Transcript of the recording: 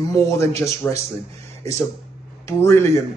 More than just wrestling. It's a brilliant,